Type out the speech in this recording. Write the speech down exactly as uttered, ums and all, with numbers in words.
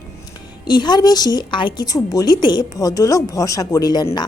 ইহার বেশি আর কিছু বলিতে ভদ্রলোক ভরসা করিলেন না।